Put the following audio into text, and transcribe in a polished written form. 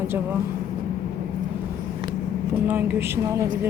Acaba? Bundan Gülşen'e alabilir.